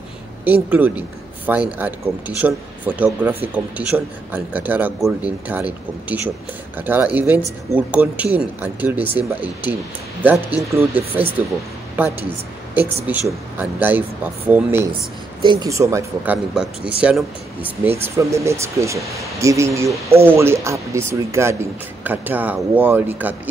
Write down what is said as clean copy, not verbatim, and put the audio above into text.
including fine art competition, photography competition, and Katara Golden Talent competition. Katara events will continue until December 18. That include the festival, parties, exhibition, and live performance. Thank you so much for coming back to this channel. It's Mex from the Mex Creation, giving you all the updates regarding Qatar World Cup.